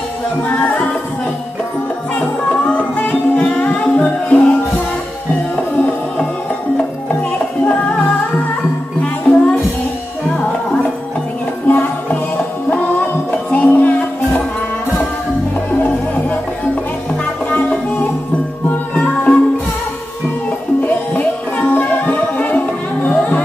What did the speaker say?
Semarang.